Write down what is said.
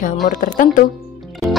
Jamur tertentu.